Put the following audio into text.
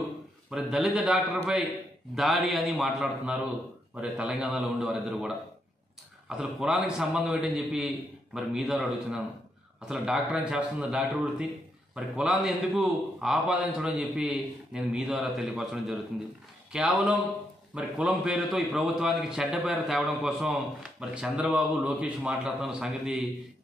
మరి దళిత డాక్టర్పై దాడి అని మాట్లాడుతున్నారు. మరి తెలంగాణలో ఉండే వారిద్దరు కూడా అసలు కులానికి సంబంధం ఏంటని చెప్పి మరి మీ ద్వారా అడుగుతున్నాను. అసలు డాక్టర్ అని చేస్తుంది డాక్టర్ వృత్తి, మరి కులాన్ని ఎందుకు ఆపాదించడం అని చెప్పి నేను మీ ద్వారా తెలియపరచడం జరుగుతుంది. కేవలం మరి కులం పేరుతో ఈ ప్రభుత్వానికి చెడ్డ పేరు తేవడం కోసం మరి చంద్రబాబు, లోకేష్ మాట్లాడుతున్న సంగతి.